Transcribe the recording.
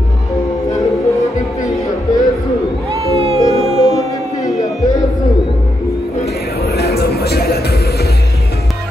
Cela ufone impi phezulu, cela ufone impi phezulu.